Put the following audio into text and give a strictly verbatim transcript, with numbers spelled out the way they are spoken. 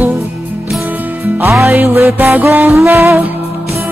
Aylı pagonlar.